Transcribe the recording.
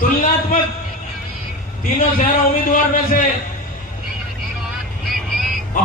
तुलनात्मक तीनों चारों उम्मीदवार में से।